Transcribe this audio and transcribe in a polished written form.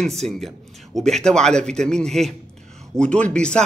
الجينسنج، وبيحتوي على فيتامين ه، ودول بيساعدوا.